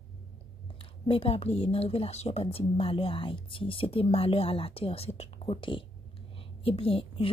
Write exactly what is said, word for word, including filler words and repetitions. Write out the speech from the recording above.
Men pa bliye, nan Revelasyon pa di malè a Ayiti, se te malè a latè, se tout kote. Ebyen.